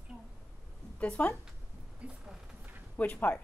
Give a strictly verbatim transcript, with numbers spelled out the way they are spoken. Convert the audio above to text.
This one? Which part?